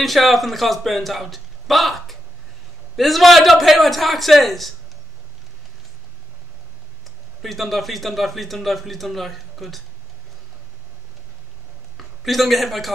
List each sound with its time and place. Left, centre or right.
0.0 s a man's voice: centre
7.4 s a man's voice: centre
12.0 s a man's voice: centre